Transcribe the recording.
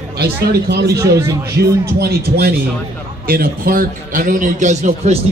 I started comedy shows in June 2020 in a park. I don't know if you guys know Christie.